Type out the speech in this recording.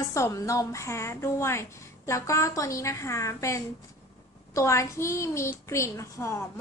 สมนมแพะด้วย แล้วก็ตัวนี้นะคะเป็น ตัวที่มีกลิ่นหอม